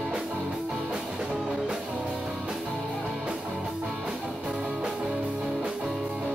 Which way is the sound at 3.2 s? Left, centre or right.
Right.